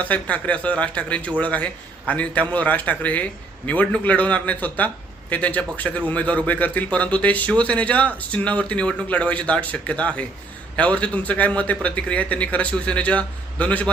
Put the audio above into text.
बाळासाहेब ठाकरे असं राज ठाकरेंची ओळख आहे आणि त्यामुळं राज ठाकरे हे निवडणूक लढवणार नाहीत स्वतः, ते त्यांच्या पक्षातील उमेदवार उभे करतील, परंतु ते शिवसेनेच्या चिन्हावरती निवडणूक लढवायची दाट शक्यता आहे. ह्यावरती तुमचं काय मत आहे, प्रतिक्रिया आहे? त्यांनी खरं शिवसेनेच्या धनुष्यबाण.